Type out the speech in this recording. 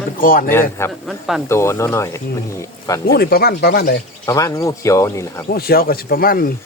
เป็นก้อนเลย แม่นครับ มันปั่น ตัวน้อยๆมันนี่ฟัน งูนี่ประมาณไหน ประมาณงูเขียวนี่แหละครับ งูเขียวก็สิประมาณ